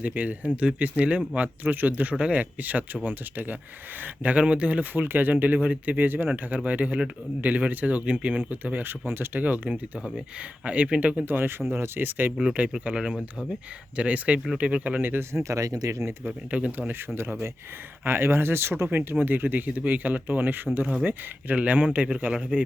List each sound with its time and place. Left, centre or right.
0.0 s speech: right
4.9 s speech: right
11.3 s speech: right
12.4 s speech: centre
15.4 s speech: right
16.2 s speech: right
18.0 s speech: right